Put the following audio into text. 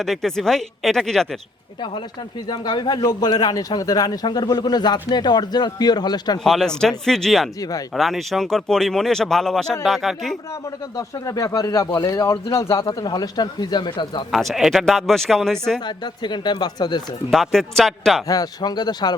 দেখতেছি ভাই, এটা কি জাতের? এটা হলস্টাইন ফ্রিজিয়ান গাবি ভাই, লোক বলে রানী শঙ্কর, রানী শঙ্কর বলে কোনো জাত নেই, এটা original pure Holstein Holstein Friesian. জি ভাই। রানী শঙ্কর, পরিমণি, এসব ভালোবাসার ডাক আর কি। আমরা মনে করেন দর্শকরা ব্যাপারীরা বলে অরিজিনাল জাত আছে হলস্টাইন ফ্রিজিয়ান, এটা জাত। আচ্ছা, এটার দাঁত বয়স কেমন হয়েছে? চার দাঁত, সেকেন্ড টাইম বাচ্চা দিয়েছে। দাঁতের চারটা। হ্যাঁ, সঙ্গে তো সার।